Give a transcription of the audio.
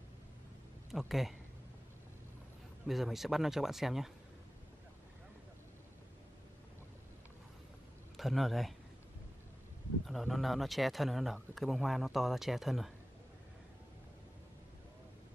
Ok. Bây giờ mình sẽ bắt nó cho bạn xem nhé. Thân nó ở đây. Nó che thân, nó nở cái bông hoa nó to ra che thân rồi.